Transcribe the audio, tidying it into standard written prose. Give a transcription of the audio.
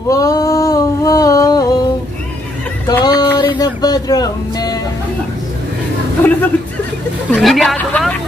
Whoa, whoa, caught in a bad romance. Ginagawa mo.